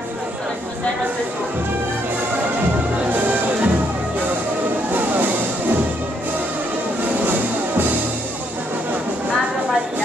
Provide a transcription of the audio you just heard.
Nel tuo seno, Gesù. Ave Maria.